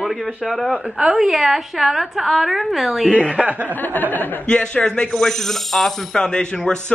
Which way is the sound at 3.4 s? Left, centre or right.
Right.